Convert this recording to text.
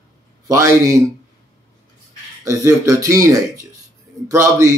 Fighting as if they're teenagers. Probably